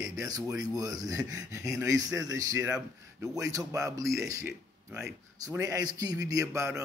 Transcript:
That's what he was. You know, he says that shit. The way he talk about, I believe that shit, right? So when they asked Keefe D about